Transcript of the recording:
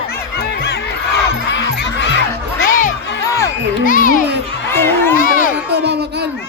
โอ้โห โอ้โหโต้มาเหมือนกัน